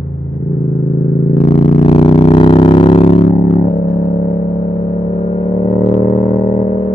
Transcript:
(no speech)